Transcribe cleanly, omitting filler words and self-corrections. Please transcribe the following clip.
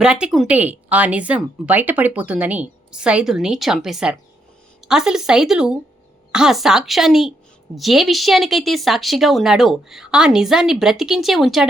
బ్రతికుంటే ఆ నిజం బయటపడిపోతుందని సైదుల్ని చంపేశారు. అసలు సైదులు ఆ సాక్ష్యాన్ని ఏ విషయానికైతే సాక్షిగా ఉన్నాడో ఆ నిజాన్ని బ్రతికించే ఉంచాడు.